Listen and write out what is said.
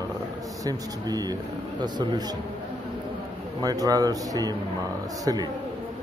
Seems to be a solution. Might rather seem silly.